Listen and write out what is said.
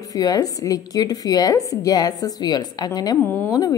Fuels, liquid fuels, gases fuels. അങ്ങനെ മൂന്ന്.